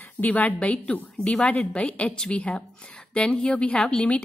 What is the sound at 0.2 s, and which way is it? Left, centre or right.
A woman's voice, left.